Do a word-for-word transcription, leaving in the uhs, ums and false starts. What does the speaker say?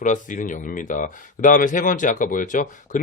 플러스 일은 영입니다. 그 다음에 세 번째 아까 뭐였죠?